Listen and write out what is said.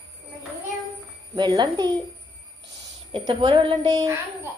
വെള്ളമുണ്ട്. എത്ര പോലെ വെള്ളമുണ്ട്?